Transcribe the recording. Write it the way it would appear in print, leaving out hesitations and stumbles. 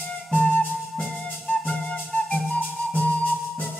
(no speech)